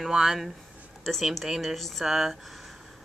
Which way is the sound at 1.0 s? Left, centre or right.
Centre.